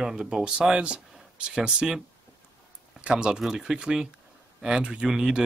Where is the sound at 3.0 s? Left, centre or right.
Centre.